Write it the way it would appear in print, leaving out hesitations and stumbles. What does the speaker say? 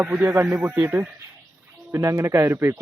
പുതിയ കണ്ണി പൊട്ടിയിട്ട് പിന്നെ അങ്ങനെ കയറി പോയിക്കും.